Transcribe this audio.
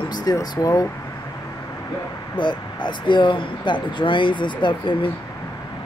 I'm still swole, but I still got the drains and stuff in me.